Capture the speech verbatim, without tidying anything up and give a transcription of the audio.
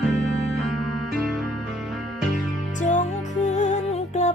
จงคืนกลับ